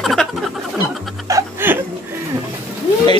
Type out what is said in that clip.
Kay